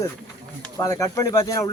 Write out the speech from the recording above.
இப்போ அதை கட் பண்ணி பார்த்தீங்கன்னா.